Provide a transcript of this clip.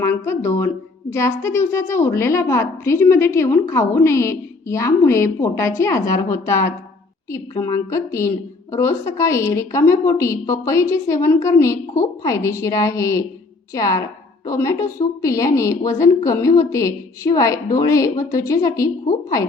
क्रमांक 2, जास्त दिवसाचा उरलेला भात फ्रीजमध्ये ठेवून खाऊ नये, यामुळे पोटाचे आजार होतात. टीप क्रमांक 3, रोज सकाळी रिकाम्या पोटी पपईचे सेवन करणे खूप फायदेशीर आहे. 4, टोमॅटो सूप पिल्याने वजन कमी होते, शिवाय डोळे व त्वचेसाठी खूप फायदे.